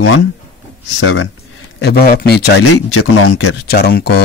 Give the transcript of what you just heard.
1 7। এবার আপনি চাইলেই যে কোনো অঙ্কের 4 অঙ্ক,